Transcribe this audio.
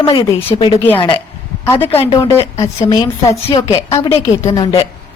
മതി ദേഷ്യപ്പെടുകയാണ്. അത് കണ്ടുകൊണ്ട് അച്ഛമ്മയും സച്ചിയൊക്കെ അവിടേക്ക് എത്തുന്നുണ്ട്.